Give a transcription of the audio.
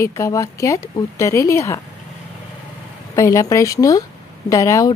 एका वाक्यात उत्तरे लिहा. पहिला प्रश्न, डराव.